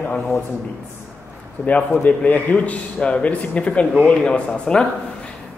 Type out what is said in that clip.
Unwholesome deeds. So therefore they play a huge, very significant role in our sasana.